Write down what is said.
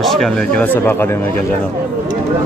Ekan, lekin rosa baqadigan ekan janob.